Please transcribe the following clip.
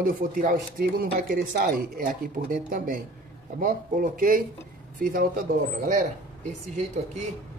Quando eu for tirar o estribo, não vai querer sair. É aqui por dentro também, tá bom? Coloquei, fiz a outra dobra. Galera, esse jeito aqui.